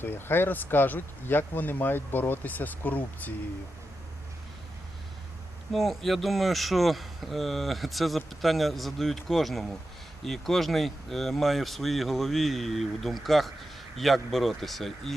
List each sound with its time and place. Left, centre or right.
0.0 s speech: left
5.7 s speech: centre